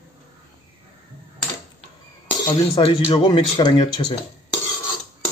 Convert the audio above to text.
अब इन सारी चीज़ों को मिक्स करेंगे अच्छे से।